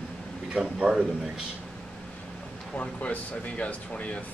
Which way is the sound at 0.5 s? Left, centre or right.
Centre.